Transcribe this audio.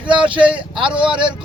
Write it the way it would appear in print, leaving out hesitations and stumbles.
সেই ROR এর।